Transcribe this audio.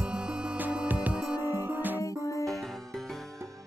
(no speech)